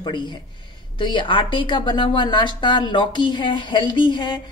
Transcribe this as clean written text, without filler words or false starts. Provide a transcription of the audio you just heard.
पड़ी है। तो ये आटे का बना हुआ नाश्ता लौकी है, हेल्दी है।